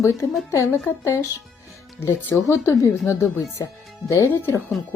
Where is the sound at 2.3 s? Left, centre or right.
Left.